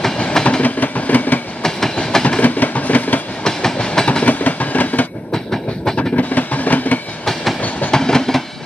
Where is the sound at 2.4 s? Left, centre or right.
Left.